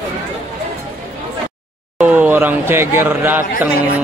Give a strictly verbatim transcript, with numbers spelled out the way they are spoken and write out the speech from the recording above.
Oh, orang Ceger datang.